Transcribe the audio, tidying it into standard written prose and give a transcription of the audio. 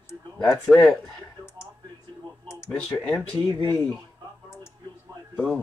That's it. Mr. MTV. Boom.